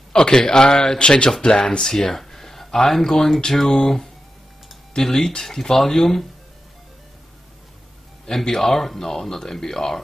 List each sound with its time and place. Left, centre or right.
0.1 s speech: left
8.5 s speech: centre